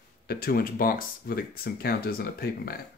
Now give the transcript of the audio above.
A 2-inch box with some counters and a paper mat.